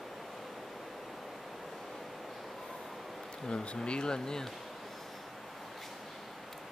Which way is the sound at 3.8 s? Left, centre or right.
Left.